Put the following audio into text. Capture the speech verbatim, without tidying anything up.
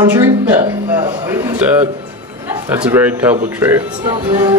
Country? Yeah. That, that's a very terrible trait.